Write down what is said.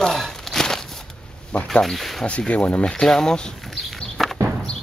Bastante. Así que bueno, mezclamos.